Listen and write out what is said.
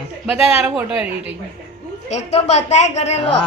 બધા તારો photo editing. એક તો બતાય કરેલો.